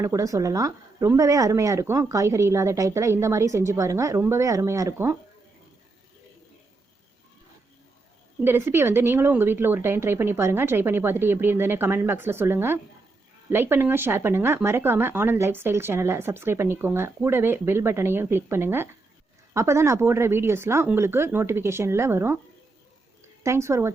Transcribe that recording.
கூட சொல்லலாம். ரொம்பவே அருமையாக இருக்கும். காய்கறி இல்லாத டயத்தில் இந்த மாதிரி செஞ்சு பாருங்கள், ரொம்பவே அருமையாக இருக்கும். இந்த ரெசிபியை வந்து நீங்களும் உங்கள் வீட்டில் ஒரு டைம் ட்ரை பண்ணி பாருங்கள். ட்ரை பண்ணி பார்த்துட்டு எப்படி இருந்ததுன்னு கமெண்ட் பாக்ஸில் சொல்லுங்கள். லைக் பண்ணுங்கள், ஷேர் பண்ணுங்கள். மறக்காமல் ஆனந்த் லைஃப் ஸ்டைல் சேனலை சப்ஸ்கிரைப் பண்ணிக்கோங்க. கூடவே பெல் பட்டனையும் கிளிக் பண்ணுங்கள். அப்போ தான் நான் போடுற வீடியோஸ்லாம் உங்களுக்கு நோட்டிஃபிகேஷனில் வரும். Thanks for வாட்சிங்.